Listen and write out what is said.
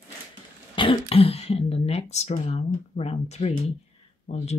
In the next round, round 3, we'll do